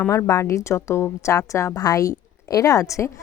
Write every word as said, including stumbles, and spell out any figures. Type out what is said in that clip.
আমার বাড়ির যত চাচা ভাই এরা আছে।